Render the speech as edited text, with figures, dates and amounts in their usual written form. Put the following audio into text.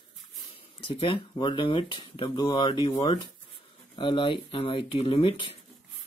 ठीक है, word limit, WRD word, LIMIT limit।